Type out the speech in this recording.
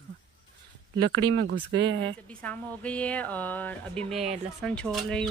लकड़ी में घुस गया है। अभी शाम हो गई है और अभी मैं लहसुन छोल रही हूँ।